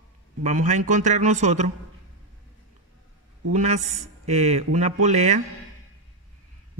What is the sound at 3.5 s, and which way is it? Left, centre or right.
Speech, centre.